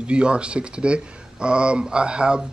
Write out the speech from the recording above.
VR6 today. I have